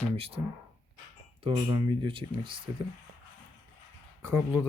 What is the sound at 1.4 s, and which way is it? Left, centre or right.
Speech, centre.